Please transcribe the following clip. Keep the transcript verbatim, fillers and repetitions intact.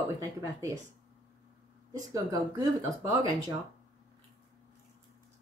What we think about this. This is gonna go good with those ball games, y'all.